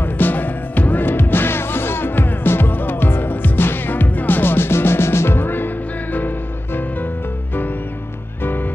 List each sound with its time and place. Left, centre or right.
0.0 s music: left